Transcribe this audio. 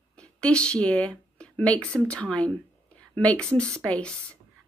This year, make some time, make some space,